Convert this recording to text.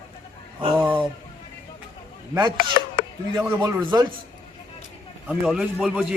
Match তুমি যদি আমাকে বলো রেজাল্টস, আমি অলওয়েজ বলবো যে।